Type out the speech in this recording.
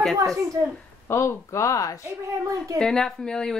Get this. Washington. Oh gosh. Abraham Lincoln. They're not familiar with.